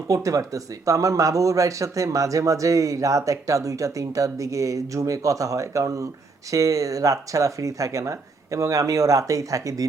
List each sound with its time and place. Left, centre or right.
0.1 s speech: right